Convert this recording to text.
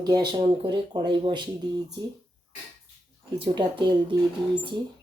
Gas on করে কড়াই বসিয়ে দিয়েছি, কিছুটা তেল দিয়ে দিয়েছি।